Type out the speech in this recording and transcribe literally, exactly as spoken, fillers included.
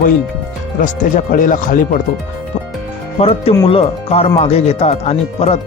बैल रस्त्याच्या कडेला खाली पडतो. परत ते मुलं कार मागे घेतात आणि परत.